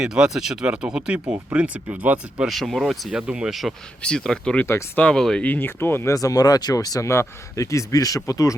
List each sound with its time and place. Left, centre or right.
0.0 s speech: centre
2.5 s speech: centre
4.0 s speech: centre
5.4 s speech: left
6.1 s speech: left